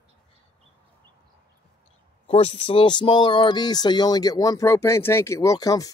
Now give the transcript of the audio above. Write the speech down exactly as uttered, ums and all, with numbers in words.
Of course, it's a little smaller R V, so you only get one propane tank. It will come